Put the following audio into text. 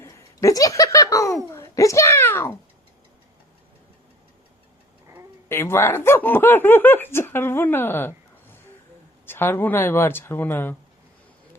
এবার তো মারবো, ছাড়বো না, ছাড়বো না, এবার ছাড়বো না।